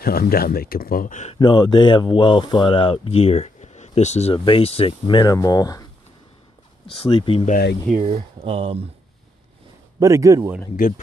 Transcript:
I'm not making fun. No, they have well thought out gear. This is a basic minimal sleeping bag here, but a good one, a good.